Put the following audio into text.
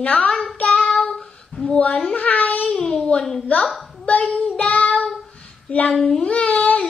Non cao, muốn hay nguồn gốc binh đao, lắng nghe.